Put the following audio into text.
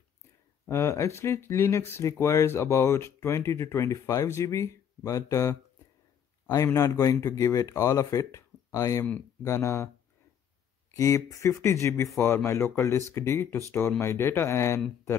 Actually, Linux requires about 20 to 25 GB, but I am not going to give it all of it. I am gonna keep 50 GB for my local disk D to store my data, and the